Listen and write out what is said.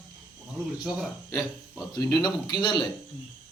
നിങ്ങൾ വിളിച്ചു നോക്കറ. 10 മിനിറ്റ് പിന്നെ ബുക്ക് ചെയ്തല്ലേ.